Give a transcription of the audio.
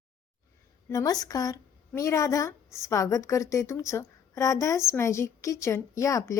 नमस्कार, मी राधा स्वागत करते तुमचं राधा's मॅजिक किचन या आपल्या.